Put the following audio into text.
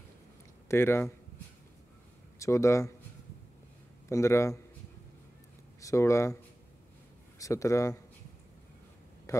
13, 14, 15, 16, 17, 18।